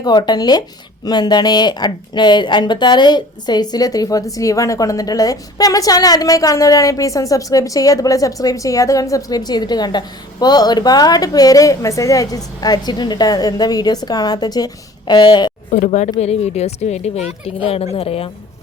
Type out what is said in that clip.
കോട്ടണിൽ എന്താണ് 56 സൈസിൽ 3/4 സ്ലീവാണ് കൊണ്ടുവന്നിട്ടുള്ളത്. അപ്പോൾ നമ്മൾ ചാനൽ ആദ്യമായി കാണുന്നവരാണെങ്കിൽ പ്ലീസ് ഒന്ന് സബ്സ്ക്രൈബ് ചെയ്യുക. അതുപോലെ സബ്സ്ക്രൈബ് ചെയ്യാതെ കണ്ട് സബ്സ്ക്രൈബ് ചെയ്തിട്ട് കണ്ട. അപ്പോൾ ഒരുപാട് പേര് മെസ്സേജ് അയച്ചിട്ടുണ്ട് കേട്ടോ, എന്താ വീഡിയോസ് കാണാത്ത. ഒരുപാട് പേര് വീഡിയോസിന് വേണ്ടി വെയിറ്റിങ്ങിലാണെന്ന് അറിയാം.